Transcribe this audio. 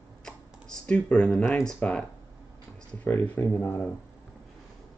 Stupor in the 9 spot. Mr. Freddie Freeman auto.